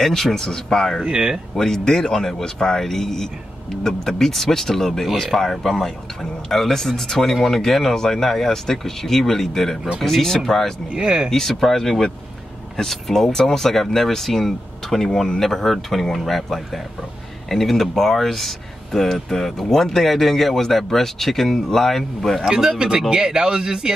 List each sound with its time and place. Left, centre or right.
0.0 s speech: centre
1.0 s speech: right
1.5 s speech: centre
7.2 s speech: centre
7.4 s speech: centre
11.0 s speech: right
11.2 s speech: centre
22.4 s speech: right